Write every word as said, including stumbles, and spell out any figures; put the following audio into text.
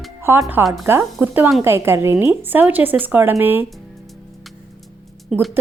Hot హాట్గా గుత్తి వంకాయ కర్రీని సర్వ్ చేసేసుకోవడమే. గుత్తి.